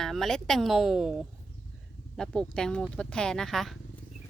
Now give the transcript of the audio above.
เมล็ดแตงโม เราปลูกแตงโมทดแทนนะคะ